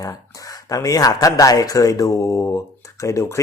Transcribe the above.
นะทั้งนี้หากท่านใดเคยดูคลิป